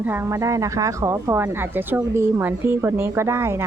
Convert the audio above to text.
ทางมาได้นะคะ ขอพรอาจจะโชคดีเหมือนพี่คนนี้ก็ได้นะ